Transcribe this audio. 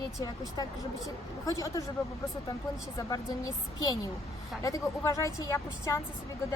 Wiecie, jakoś tak, żeby się... Chodzi o to, żeby po prostu ten płyn się za bardzo nie spienił. Tak. Dlatego uważajcie, ja po ściance sobie go